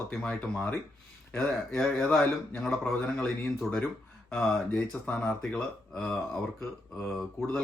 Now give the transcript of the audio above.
സത്യമായിട്ട് മാറി. ഏതായാലും ഞങ്ങളുടെ പ്രവചനങ്ങൾ ഇനിയും തുടരും. ജയിച്ച സ്ഥാനാർത്ഥികൾ അവർക്ക് കൂടുതൽ.